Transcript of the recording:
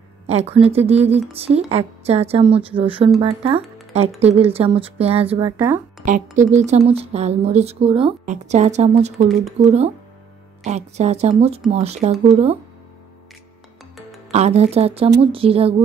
এখন এতে দিয়ে দিচ্ছি 1 চা চামচ রসুন বাটা, 1 টেবিল চামচ পেঁয়াজ বাটা, 1 টেবিল চামচ লাল মরিচ গুঁড়ো, 1 চা চামচ হলুদ গুঁড়ো, 1 চা চামচ মশলা গুঁড়ো, আধা চা চামচ জিরা গুঁড়ো।